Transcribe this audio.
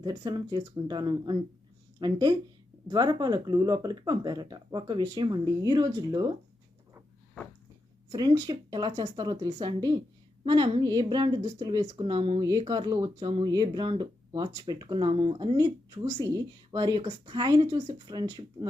దర్శనం చేసుకుంటాను అంటే ద్వారపాలకులు లోపలికి పంపారట. ఒక విషయం అండి, ఈ రోజుల్లో ఫ్రెండ్షిప్ ఎలా చేస్తారో తెలుసా అండి? మనం ఏ బ్రాండ్ దుస్తులు వేసుకున్నాము, ఏ కారులో వచ్చాము, ఏ బ్రాండ్ వాచ్ పెట్టుకున్నాము అన్నీ చూసి వారి యొక్క స్థాయిని చూసి ఫ్రెండ్షిప్.